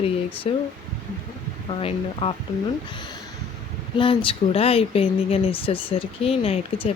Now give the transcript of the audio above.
3 eggs and afternoon lunch కూడా అయిపోయింది. ఇక నెక్స్ట్ వచ్చేసరికి నైట్కి.